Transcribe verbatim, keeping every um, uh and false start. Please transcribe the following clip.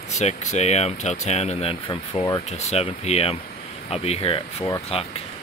six A M till ten, and then from four to seven P M I'll be here at four o'clock.